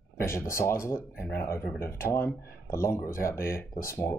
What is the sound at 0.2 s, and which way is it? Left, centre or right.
Speech, left.